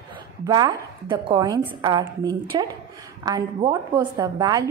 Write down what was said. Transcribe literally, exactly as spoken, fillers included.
Where the coins are minted and what was the value.